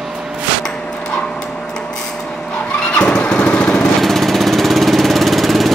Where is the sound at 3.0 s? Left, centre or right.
Left.